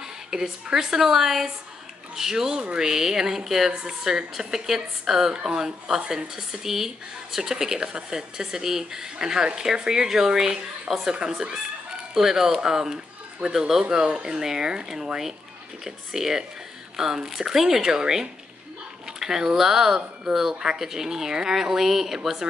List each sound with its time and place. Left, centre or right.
0.0 s a woman's voice: centre
2.9 s a woman's voice: centre